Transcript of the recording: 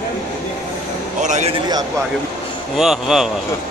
और आगे चलिए, आपको आगे भी। वाह वाह वाह।